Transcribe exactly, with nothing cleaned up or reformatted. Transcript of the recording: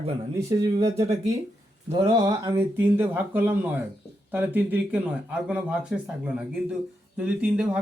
না। নিঃশেষ বিভাজ্যটা কি? ধরো আমি তিন দিয়ে ভাগ করলাম নয়, তাহলে তিন তিরিককে নয়, আর কোনো ভাগশেষ থাকলো না। কিন্তু যদি তিন দিয়ে ভাগ